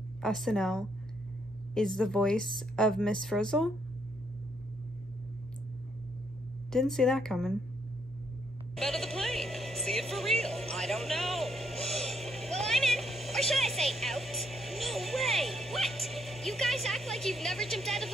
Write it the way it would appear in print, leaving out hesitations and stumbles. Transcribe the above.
SNL is the voice of Miss Frizzle? Didn't see that coming. Out of the plane. See it for real. I don't know. Well, I'm in. Or should I say out? No way. What? You guys act like you've never jumped out of